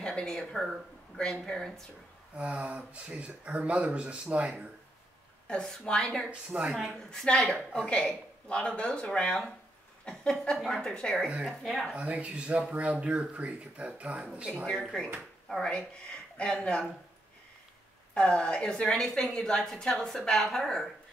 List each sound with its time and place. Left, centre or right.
0.0 s speech: centre
2.3 s speech: right
5.5 s speech: centre
6.5 s speech: right
6.9 s speech: centre
10.6 s speech: centre
11.4 s speech: centre
11.9 s speech: right
14.7 s speech: centre
18.1 s speech: centre